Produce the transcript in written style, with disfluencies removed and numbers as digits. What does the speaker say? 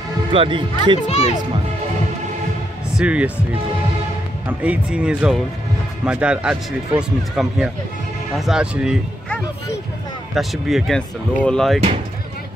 Bloody kids place, man. Seriously, bro. I'm 18 years old. My dad actually forced me to come here. That should be against the law, like.